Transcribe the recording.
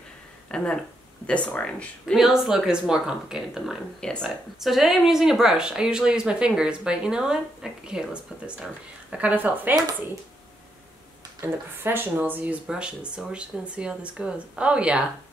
And then this orange. Camille's look is more complicated than mine. Yes. But, so today I'm using a brush. I usually use my fingers, but you know what? Okay, let's put this down. I kind of felt fancy, and the professionals use brushes, so we're just gonna see how this goes. Oh yeah.